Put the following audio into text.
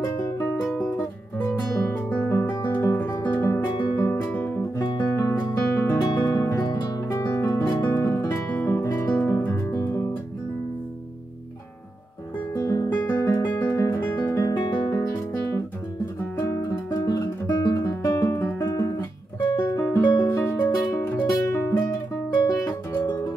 (no speech)